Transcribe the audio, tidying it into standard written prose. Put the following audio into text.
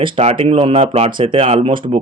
స్టార్టింగ్లో ఉన్న ప్లాట్స్ అయితే ఆల్మోస్ట్ బుక్.